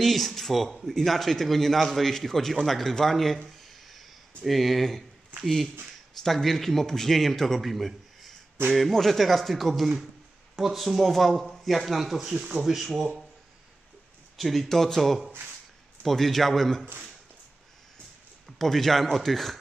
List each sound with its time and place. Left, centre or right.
0.0 s a man's voice: centre
3.6 s a sound: centre
4.5 s a man's voice: centre
8.6 s speech: right
8.9 s a man's voice: centre
12.3 s speech: centre
12.6 s a man's voice: centre
14.3 s a man's voice: centre
18.6 s a man's voice: centre